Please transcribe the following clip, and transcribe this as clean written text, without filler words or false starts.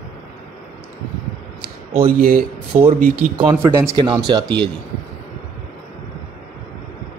और ये 4B की कॉन्फिडेंस के नाम से आती है जी।